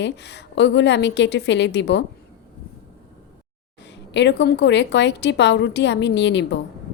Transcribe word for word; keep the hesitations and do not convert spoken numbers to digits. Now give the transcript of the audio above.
ওইগুলো আমি কেটে ফেলে দিব। এরকম করে কয়েকটি পাউরুটি আমি নিয়ে নিব।